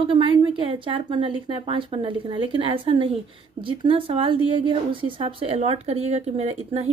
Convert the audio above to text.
के माइंड में क्या है, 4 पन्ना लिखना है, 5 पन्ना लिखना है, लेकिन ऐसा नहीं, जितना सवाल दिया गया है उस हिसाब से अलॉट करिएगा कि मेरा इतना ही।